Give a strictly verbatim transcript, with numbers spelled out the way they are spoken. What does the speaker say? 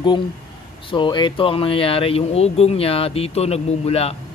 Ugong. So ito ang nangyayari, yung ugong niya dito nagmumula.